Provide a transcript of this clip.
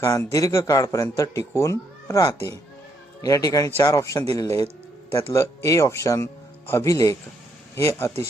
दीर्घकाळपर्यंत टिकून राहते. या ठिकाणी चार ऑप्शन दिलेले आहेत. त्यातलं ए ऑप्शन अभिलेख हे अतिशय.